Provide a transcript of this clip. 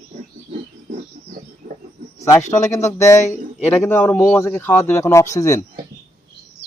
চা স্টলে কিন্তু দেয়, এটা কিন্তু আমরা মৌমাছিকে খাওয়া দেবো এখন অফ সিজন।